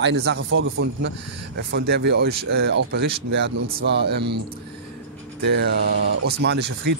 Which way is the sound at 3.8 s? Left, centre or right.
Right.